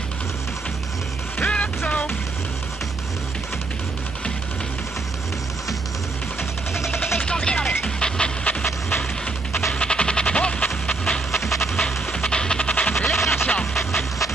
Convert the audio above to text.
Hear that sound? What? Lick that shot.